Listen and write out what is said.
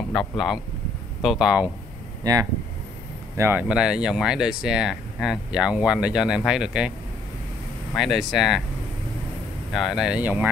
Đọc lộn total nha. Rồi bên đây là dòng máy DC ha, dạo quanh để cho anh em thấy được cái máy DC. Rồi ở đây là dòng máy.